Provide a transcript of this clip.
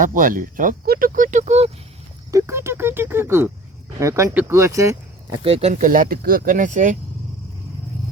পোৱালি চব কুটুকু টুকু টুকু টুকু টুকু কু। এইকণ টুকু আছে, আকৌ এইকণ ক'লা টুকু অকণ আছে।